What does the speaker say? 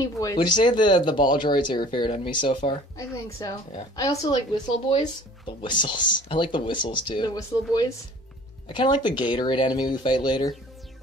Boys. Would you say the Baldroids are your favorite enemy so far? I think so. Yeah. I also like Whistle Boys. The whistles. I like the whistles too. The Whistle Boys. I kind of like the Gatorade enemy we fight later.